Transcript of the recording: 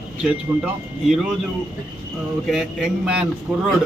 చేర్చుకుంటాం. ఈరోజు ఒక young man కుర్రోడు.